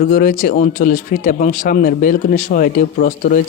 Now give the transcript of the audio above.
দৈর্ঘ্য রয়েছে 39 ফিট এবং সামনের বেলকনি সহ এটি প্রস্থ রয়েছে।